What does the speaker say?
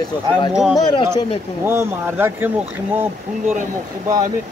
Ман расчёт мекунам. Мо мардакем, охи, мо пул дорем, охи, ба ҳами.